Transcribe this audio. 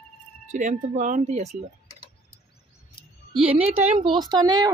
చూడు ఎంత బాగుంటాయి అసలు. Any time పూస్తానే.